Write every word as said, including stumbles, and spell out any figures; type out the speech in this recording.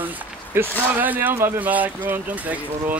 اصلوها اليوم بما كنتم تكفرون.